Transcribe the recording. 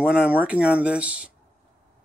When I'm working on this,